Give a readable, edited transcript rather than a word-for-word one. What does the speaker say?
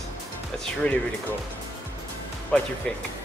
That's really, really cool. What do you think?